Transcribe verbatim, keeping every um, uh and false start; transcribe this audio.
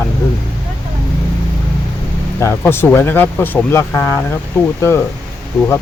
นขึ้น แต่ก็สวยนะครับก็สมราคานะครับ ตู้เตอร์ดูครับ